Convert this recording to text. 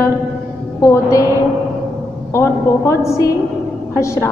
पौधे और बहुत से हशरात।